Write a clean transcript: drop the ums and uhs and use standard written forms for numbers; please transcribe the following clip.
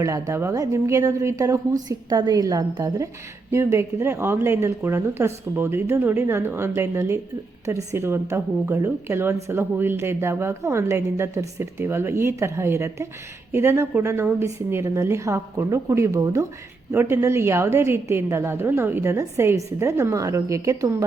ಆದವಾಗ ನಿಮಗೇನಾದರೂ ಈ ಥರ ಹೂ ಸಿಗ್ತಾನೇ ಇಲ್ಲ ಅಂತಾದರೆ ನೀವು ಬೇಕಿದ್ರೆ ಆನ್ಲೈನಲ್ಲಿ ಕೂಡ ತರಿಸ್ಕೋಬೋದು. ಇದು ನೋಡಿ, ನಾನು ಆನ್ಲೈನಲ್ಲಿ ತರಿಸಿರುವಂಥ ಹೂಗಳು. ಕೆಲವೊಂದು ಸಲ ಹೂ ಇಲ್ಲದೆ ಇದ್ದಾವಾಗ ಆನ್ಲೈನಿಂದ ತರಿಸಿರ್ತೀವಲ್ವ, ಈ ತರಹ ಇರುತ್ತೆ. ಇದನ್ನು ಕೂಡ ನಾವು ಬಿಸಿ ನೀರಿನಲ್ಲಿ ಹಾಕ್ಕೊಂಡು ಕುಡಿಬೋದು. ಒಟ್ಟಿನಲ್ಲಿ ಯಾವುದೇ ರೀತಿಯಿಂದಲಾದರೂ ನಾವು ಇದನ್ನು ಸೇವಿಸಿದರೆ ನಮ್ಮ ಆರೋಗ್ಯಕ್ಕೆ ತುಂಬ.